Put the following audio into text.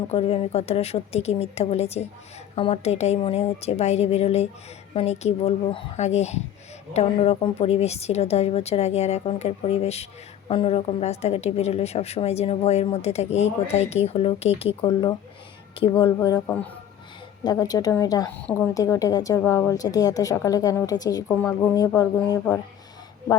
করবে আমি কতটা সত্যি কি মিথ্যা বলেছি। আমার তো এটাই মনে হচ্ছে, বাইরে বেরোলে মানে কি বলবো, আগে একটা অন্যরকম পরিবেশ ছিল 10 বছর আগে, আর এখনকার পরিবেশ অন্যরকম। রাস্তাঘাটে বেরোলে সবসময় যেন ভয়ের মধ্যে থাকে, এই কোথায় কী হলো, কে কী করলো, কী বলবো এরকম। দেখো ছোটো মেয়েটা ঘুম থেকে উঠে গেছে, ওর বাবা বলছে তুই এত সকালে কেন উঠেছিস, ঘুমিয়ে পড়, ঘুমিয়ে পড়।